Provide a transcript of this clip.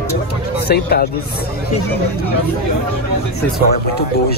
Sentados. Vocês falam, é muito bom.